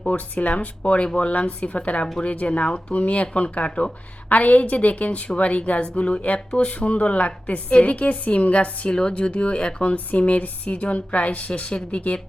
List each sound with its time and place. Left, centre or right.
0.0 s speech: left